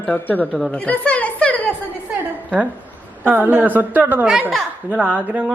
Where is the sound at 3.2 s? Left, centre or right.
Right.